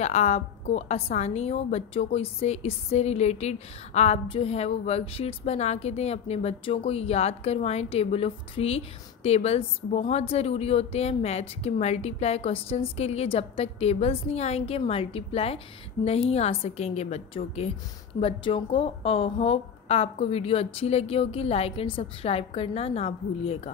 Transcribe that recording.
आपको आसानी हो बच्चों को इससे रिलेटेड आप जो है वो वर्कशीट्स बना के दें, अपने बच्चों को याद करवाएं। Table of 3 tables बहुत ज़रूरी होते हैं मैथ के मल्टीप्लाई क्वेश्चंस के लिए। जब तक टेबल्स नहीं आएंगे मल्टीप्लाई नहीं आ सकेंगे बच्चों को। और होप आपको वीडियो अच्छी लगी होगी। Like and subscribe करना ना भूलिएगा।